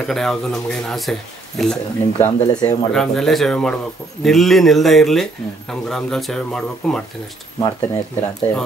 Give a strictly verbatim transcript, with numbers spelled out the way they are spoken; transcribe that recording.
ಕಡೆ ಯಾವುದು ನಮಗೇನು ಆಸೆ ಇಲ್ಲ. ನಿಮ್ಮ ಗ್ರಾಮದಲ್ಲೇ ಸೇವೆ ಮಾಡಬೇಕು, ಗ್ರಾಮದಲ್ಲೇ ಸೇವೆ ಮಾಡಬೇಕು. ನಿಲ್ಲಿ ನಿಲ್ದೇ ಇರಲಿ, ನಮ್ಮ ಗ್ರಾಮದಲ್ಲಿ ಸೇವೆ ಮಾಡಬೇಕು, ಮಾಡ್ತೀನಿ ಅಷ್ಟೇ. ಮಾಡ್ತಾನೆ ಇರ್ತೀರಾ ಅಂತ.